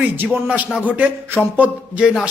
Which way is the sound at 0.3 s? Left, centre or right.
Right.